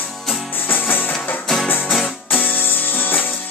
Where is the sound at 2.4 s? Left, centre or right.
Left.